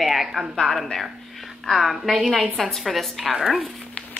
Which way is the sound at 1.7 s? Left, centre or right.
Centre.